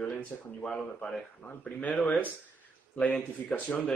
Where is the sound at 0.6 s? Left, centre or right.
Centre.